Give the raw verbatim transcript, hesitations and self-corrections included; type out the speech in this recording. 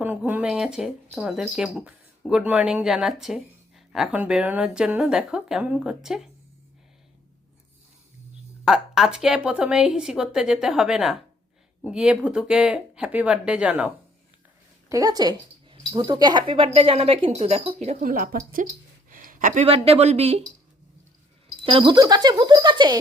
এখন ঘুম ভেঙেছে, তোমাদেরকে গুড মর্নিং জানাচ্ছে। এখন বেরোনোর জন্য দেখো কেমন করছে। আজকে প্রথমেই হিসি করতে যেতে হবে না, গিয়ে ভুতুকে হ্যাপি বার্থডে জানাও, ঠিক আছে? ভুতুকে হ্যাপি বার্থডে জানাবে কিন্তু। দেখো কীরকম লাফাচ্ছে। হ্যাপি বার্থডে বলবি। চলো ভুতুর কাছে, ভুতুর কাছে।